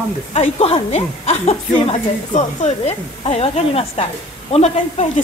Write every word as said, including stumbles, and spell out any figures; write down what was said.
半です。あ、一個半ね。あ、すいません。そう、そうね。はい、わかりました。お腹いっぱいです。